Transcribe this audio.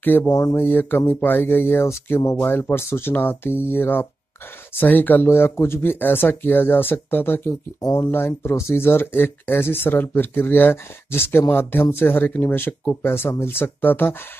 Bond में ये कमी पाई गई है, उसके मोबाइल पर सूचना आती, ये आप सही कर लो, या कुछ भी ऐसा किया जा सकता था, क्योंकि ऑनलाइन प्रोसीजर एक ऐसी सरल प्रक्रिया है जिसके माध्यम से हर एक निवेशक को पैसा मिल सकता था।